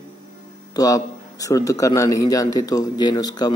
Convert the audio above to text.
तो आप शुद्ध करना नहीं जानते तो ये नुस्खा।